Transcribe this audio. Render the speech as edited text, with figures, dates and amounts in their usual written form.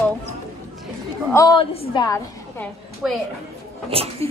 Oh, this is bad. Okay, wait.